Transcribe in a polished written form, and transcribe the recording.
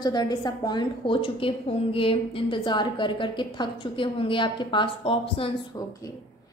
ज़्यादा डिसअपॉइंट हो चुके होंगे, इंतज़ार कर कर के थक चुके होंगे, आपके पास ऑप्शंस होंगे।